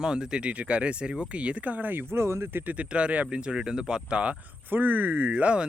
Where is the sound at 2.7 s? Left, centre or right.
Right.